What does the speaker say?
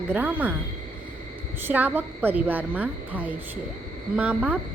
આગ્રામાં શ્રાવક પરિવારમાં થાય છે. મા બાપ.